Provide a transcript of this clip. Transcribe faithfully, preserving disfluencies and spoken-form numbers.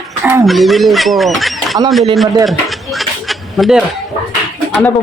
Bibili ko. Anong bilhin, Mader? Mader, ano pa?